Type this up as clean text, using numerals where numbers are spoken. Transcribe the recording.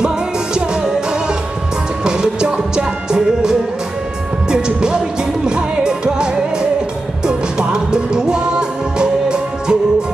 ไม่เจอ จะคอยมาเจาะแจ๊ะเธอ เดี๋ยวจะเผลอไปยิ้มให้ใคร ก็ปากมันว่างเลยต้องโทร